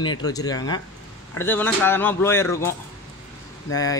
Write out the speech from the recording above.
வச்சுருக்காங்க. அடுத்து போனால் சாதாரணமாக ப்ளோயர் இருக்கும். இந்த.